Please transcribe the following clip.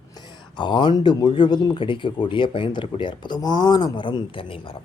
ஆண்டு முழுவதும் கிடைக்கக்கூடிய பயன் தரக்கூடிய அற்புதமான மரம் தென்னை மரம்.